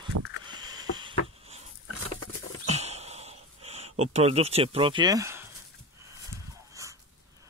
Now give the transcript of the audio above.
O producție proprie.